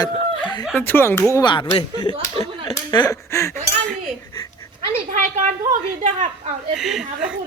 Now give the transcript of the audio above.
มันช่วงดูอุบาทเว้ย อันนี้ไทยก่อนโควิดนะครับเอาเอฟซีถามแล้วคุณ